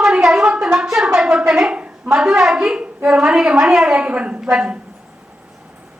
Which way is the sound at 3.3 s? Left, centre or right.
Centre.